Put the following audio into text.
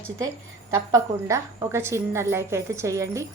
నచ్చితే తప్పకుండా ఒక చిన్న లైక్ అయితే చేయండి.